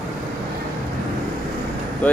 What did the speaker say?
তো।